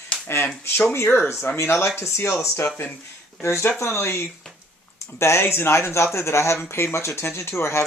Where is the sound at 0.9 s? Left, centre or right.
Left.